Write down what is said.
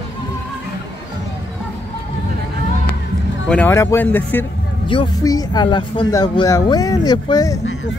Bueno, ahora pueden decir, yo fui a la Fonda Pudahuel y después.